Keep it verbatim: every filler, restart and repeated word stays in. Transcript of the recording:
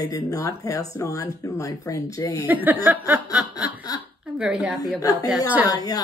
I did not pass it on to my friend Jane. I'm very happy about that too. yeah, Yeah.